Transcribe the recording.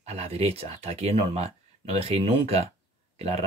A la derecha. Hasta aquí es normal. No dejéis nunca que la